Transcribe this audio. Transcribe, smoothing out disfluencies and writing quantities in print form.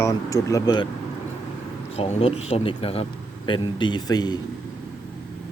จุดระเบิด ของรถโซนิกนะครับ เป็น DC.